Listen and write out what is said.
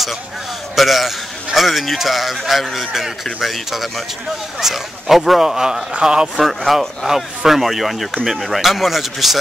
So, but other than Utah, I haven't really been recruited by Utah that much. So overall, how firm are you on your commitment right now? I'm 100%.